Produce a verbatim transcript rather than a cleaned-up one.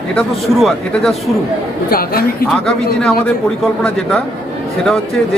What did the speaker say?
এটা তো শুরু, এটা যা শুরু। আগামী আগামী দিনে আমাদের পরিকল্পনা যেটা, সেটা হচ্ছে যে।